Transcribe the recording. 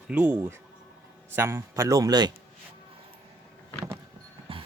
รูส่ำพัดลมเลย